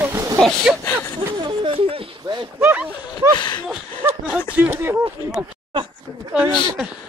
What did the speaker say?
Non ci vedevo più.